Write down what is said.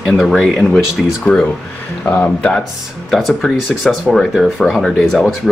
in the rate in which these grew. That's a pretty successful right there for 100 days. That looks